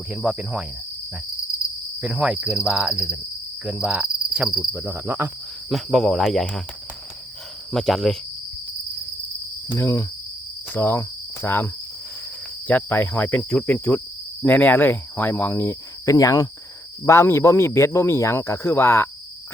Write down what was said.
เห็นว่าเป็นห้อยนะนั่น เป็นห้อยเกินว่าเลือนเกินว่าชำรุดเบิดเนาะครับเนาะเอ้ามาบ่เว้าหลายใหญ่ฮะ มาจัดเลย หนึ่ง สองสาม จัดไปหอยเป็นจุดเป็นจุดแน่ๆเลยหอยหมองนี้เป็นหยัง บ่มีเบ็ดบ่มีหยังก็คือว่า